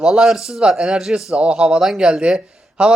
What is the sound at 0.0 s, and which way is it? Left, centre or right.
A man's voice, centre.